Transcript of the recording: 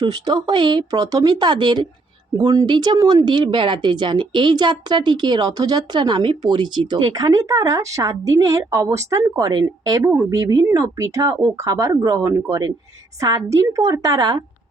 সুস্থ হয়ে প্রথমে তাদের গুন্ডিচা মন্দির বেড়াতে যান। এই যাত্রাটিকে রথযাত্রা নামে পরিচিত। সেখানে তারা 7 দিনের অবস্থান করেন এবং বিভিন্ন পিঠা ও খাবার গ্রহণ করেন। 7 দিন পর তারা।